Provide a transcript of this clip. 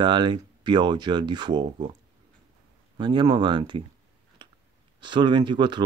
Pioggia di fuoco. Ma andiamo avanti. Sole 24.